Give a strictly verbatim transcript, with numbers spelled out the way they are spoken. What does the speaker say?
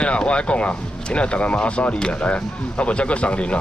啦，我来讲啊，今仔逐个嘛阿萨利啊，来啊，啊无再阁送人啦。